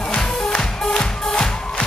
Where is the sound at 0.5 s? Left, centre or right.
Left.